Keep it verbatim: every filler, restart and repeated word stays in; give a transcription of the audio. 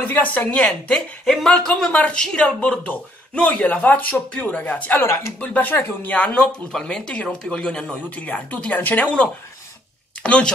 Qualificarsi a niente e Malcolm marcire al Bordeaux. Non gliela faccio più, ragazzi. Allora, il, il Barcellona che ogni anno, puntualmente, ci rompe i coglioni a noi, tutti gli anni, tutti gli anni, ce n'è uno, non c'è.